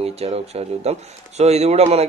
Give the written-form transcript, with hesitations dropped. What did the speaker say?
ఇచ్చారో ఒకసారి చూద్దాం. సో ఇది కూడా మనకి.